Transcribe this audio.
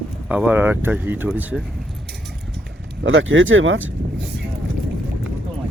আবার আর একটা হিট হয়েছে। দাদা খেয়েছে মাছ?